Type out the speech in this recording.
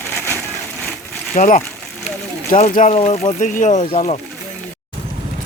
ચાલો ચાલો ચાલો, હવે પતી ગયો, હવે ચાલો.